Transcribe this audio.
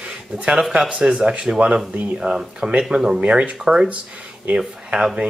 The Ten of Cups is actually one of the commitment or marriage cards. If having